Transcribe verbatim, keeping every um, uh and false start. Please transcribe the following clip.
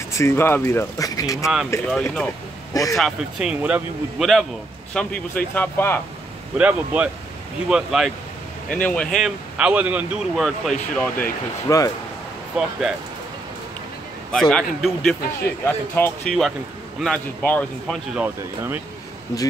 Team Hobby though. Team Jaime, you already know. Or top fifteen, whatever you would, whatever. Some people say top five, whatever. But he was like, and then with him, I wasn't gonna do the wordplay shit all day, cause Right. fuck that. Like, So- I can do different shit. I can talk to you. I can. I'm not just bars and punches all day. You know what I mean? G.